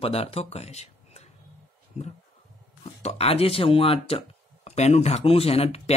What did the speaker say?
પદાર્થો કહે છે, બરાબર? તો આ જે છે, હું આ પેનનું ઢાંકણું છે એને.